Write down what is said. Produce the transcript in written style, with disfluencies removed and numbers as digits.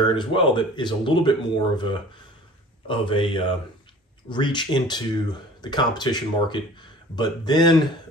Variant as well that is a little bit more of a reach into the competition market. But then